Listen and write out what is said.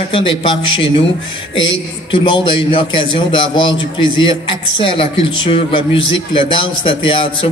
Chacun des parcs chez nous et tout le monde a une occasion d'avoir du plaisir, accès à la culture, la musique, la danse, le théâtre.